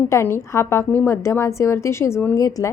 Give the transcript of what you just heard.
मिनिटांनी हा पाक मी मध्यम आचेवरती शिजवून घेतलाय.